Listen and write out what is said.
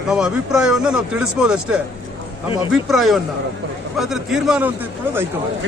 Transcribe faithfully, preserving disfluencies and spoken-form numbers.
ನಮ್ಮ ಅಭಿಪ್ರಾಯವನ್ನ ನಾವು ತಿಳಿಸ್ಬೋದು ಅಷ್ಟೇ, ನಮ್ಮ ಅಭಿಪ್ರಾಯವನ್ನ. ಆದ್ರೆ ತೀರ್ಮಾನವನ್ನು ತೆಗೆದುಕೊಳ್ಳೋದು ಹೈಕಮಾಂಡ್.